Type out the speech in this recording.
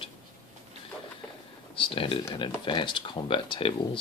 Standard and advanced combat tables.